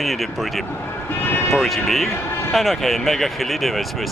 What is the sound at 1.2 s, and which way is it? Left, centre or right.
Music, left.